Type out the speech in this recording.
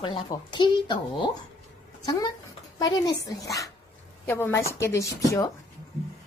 먹으려고 키위도 정말 마련했습니다. 여보 맛있게 드십시오.